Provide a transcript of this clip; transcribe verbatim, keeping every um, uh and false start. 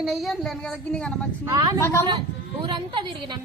నెయ్యను లేను కదా, గిన్నె కనమచ్చింది. ఆ, మేము ఊర- ఊరంతా తిరిగినాం.